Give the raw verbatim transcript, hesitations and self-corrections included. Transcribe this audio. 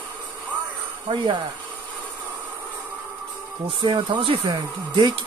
はいや。ボス戦は楽しいですね。でき、